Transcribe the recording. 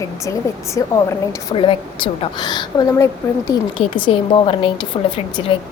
ഫ്രിഡ്ജിൽ വെച്ച് overnight full വെച്ചു കേട്ടോ. അപ്പോൾ നമ്മളെപ്പോഴും തീം കേക്ക് ചെയ്യുമ്പോൾ ഓവർനൈറ്റ് ഫുള്ള് ഫ്രിഡ്ജിൽ.